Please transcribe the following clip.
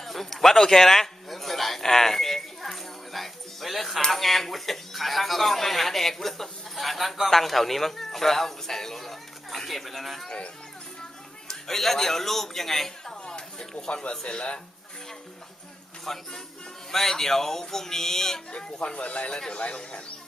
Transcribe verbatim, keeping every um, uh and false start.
วัดโอเคนะ ไปไหน อ่า ไปไหน เฮ้ยแล้วขา ทำงานกูเนี่ย ขาตั้งกล้องไหม หาแดกกูแล้ว ขาตั้งกล้อง ตั้งแถวนี้มั้ง เอาไปแล้วกูใส่ในรถแล้ว เอาเก็บไปแล้วนะ เออ เฮ้ยแล้วเดี๋ยวรูปยังไง เดี๋ยวกู convert เสร็จแล้ว คอนไม่เดี๋ยวพรุ่งนี้ เดี๋ยวกู convert อะไรแล้วเดี๋ยว write ลงแผ่น